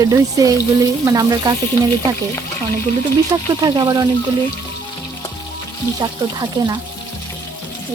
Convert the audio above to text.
হইছে এগুলি মানে আমরা কাছে কিনে থাকে, অনেকগুলো তো বিষাক্ত থাকে, আবার অনেকগুলি বিষাক্ত থাকে না।